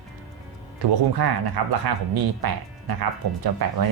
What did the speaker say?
ถือว่าคุ้มค่านะครับ ราคาผมมีแปะนะครับ ผมจะแปะไว้